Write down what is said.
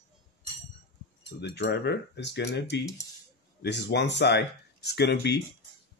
So the driver is going to be, this is one side, it's going to be